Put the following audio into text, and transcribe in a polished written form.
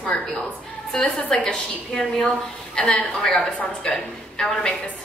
Smartmeals. So this is like a sheet pan meal, and then, oh my god, this sounds good. I want to make this.